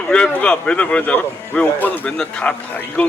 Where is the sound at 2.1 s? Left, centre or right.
Centre.